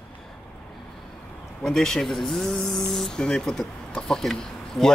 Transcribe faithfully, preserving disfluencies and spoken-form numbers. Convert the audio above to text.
When they shave it, zzz, then they put the, the fucking wire.